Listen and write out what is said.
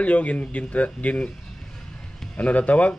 Ano na tawag?